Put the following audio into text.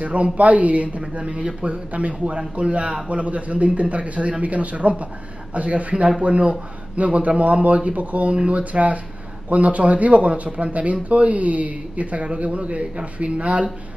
Rompa y evidentemente también ellos pues también jugarán con la motivación de intentar que esa dinámica no se rompa. Así que al final pues nos encontramos ambos equipos con nuestros objetivos, con nuestros planteamientos y está claro que bueno, que al final.